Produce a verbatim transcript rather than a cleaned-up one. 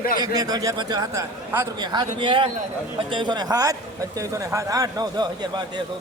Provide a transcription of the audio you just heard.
એક બે ત્રણ ચાર પાંચ છ સાત સાત રૂપિયા સાત રૂપિયા પચાવીસો ને સાત પંચાવીસો ને સાત આઠ નવ દસ અગિયાર બાર તેર ચૌદ.